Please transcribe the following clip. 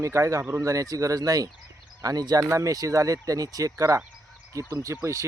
तुम्ही काय घाबरून जाण्याची गरज नाही. आणि ज्यांना मेसेज आले त्यांनी चेक करा की तुमचे पैसे.